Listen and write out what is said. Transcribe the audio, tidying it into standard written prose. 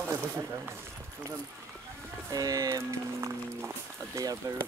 But they are very